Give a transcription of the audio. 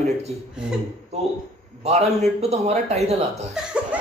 Minute की, तो 12 minute पे तो हमारा टाइटल आता है।